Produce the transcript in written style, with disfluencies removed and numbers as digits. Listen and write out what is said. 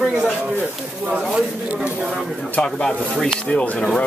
Talk about the three steals in a row.